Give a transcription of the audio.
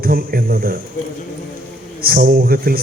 എന്നത് സമൂഹത്തിൽ.